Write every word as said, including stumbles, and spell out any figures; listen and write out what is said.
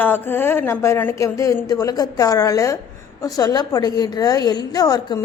நம்ம நினைக்க வந்து இந்த உலகத்தாரால் சொல்லப்படுகின்ற எல்லாருக்குமே.